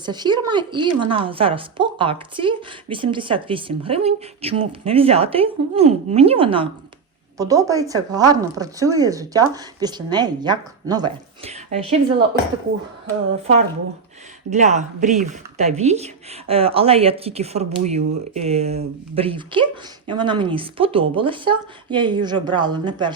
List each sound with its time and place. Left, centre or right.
0.0 s a woman's voice: centre
14.5 s a woman's voice: centre